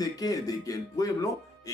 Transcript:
¿De qué? De que el pueblo